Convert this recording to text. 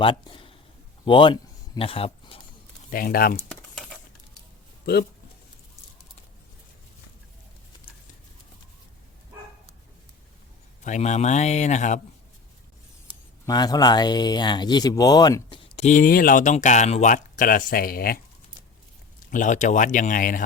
วัด โวลต์นะครับ แดงดำ ปึ๊บ ไฟมาไหมนะครับ มาเท่าไหร่20 โวลต์ทีนี้เราต้องการวัดกระแส เราจะวัดยังไงนะครับ